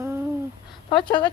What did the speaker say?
Pob tsawg koj.